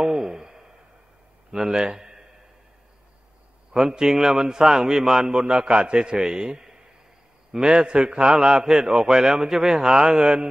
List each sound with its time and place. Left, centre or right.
0.0 s a sound: centre
1.5 s speech: centre
3.7 s a man's voice: centre